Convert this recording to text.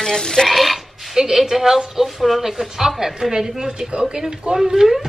Ik eet de helft op voordat ik het af heb. Oké, dit moest ik ook in een kom doen.